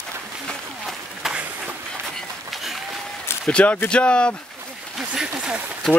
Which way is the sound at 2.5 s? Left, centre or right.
Centre.